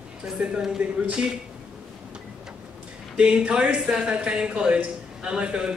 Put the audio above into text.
Mr. Tony DeGruchy, the entire staff at Canyon College, and my fellow